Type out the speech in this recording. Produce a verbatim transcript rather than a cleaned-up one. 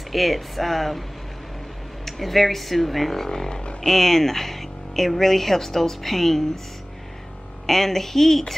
It's, um, it's very soothing, and it really helps those pains. And the heat.